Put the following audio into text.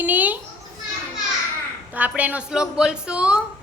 તો આપણે એનો શ્લોક બોલશું.